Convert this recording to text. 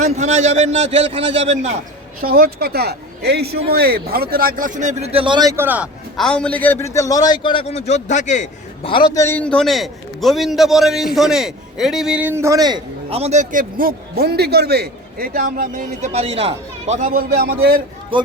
থানায় যাবেন না, জেলখানায় যাবেন না। সহজ কথা, এই সময়ে ভারতের আগ্রাসনের বিরুদ্ধে লড়াই করা, আওয়ামী লীগের বিরুদ্ধে লড়াই করা কোনো যোদ্ধাকে ভারতের ইন্ধনে, গোবিন্দবরের ইন্ধনে, এডিবির ইন্ধনে আমাদেরকে মুখ বন্দি করবে, এটা আমরা মেনে নিতে পারি না। কথা বলবে আমাদের।